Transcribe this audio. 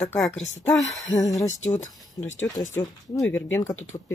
такая красота растет, растет, растет. Ну и вербенка тут вот